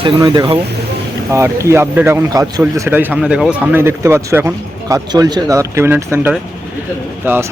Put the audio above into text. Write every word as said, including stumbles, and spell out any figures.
সেগুলোই দেখাবো। আর কি আপডেট এখন কাজ চলছে সেটাই সামনে দেখাবো। সামনেই দেখতে পাচ্ছ এখন কাজ চলছে দাদার ক্যাবিনেট সেন্টারে। তা।